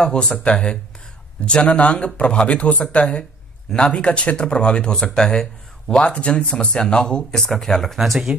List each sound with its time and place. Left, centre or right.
0.0 s speech: centre